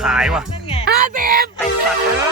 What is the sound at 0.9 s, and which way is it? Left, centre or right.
Speech, right.